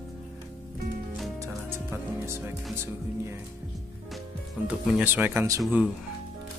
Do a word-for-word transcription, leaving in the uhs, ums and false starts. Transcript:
Ini cara cepat menyesuaikan suhunya. Untuk menyesuaikan suhu.